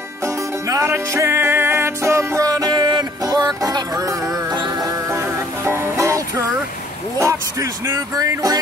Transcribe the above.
Not a chance of running for cover. Walter watched his new Green.